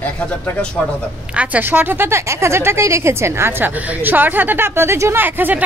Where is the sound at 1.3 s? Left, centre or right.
Right.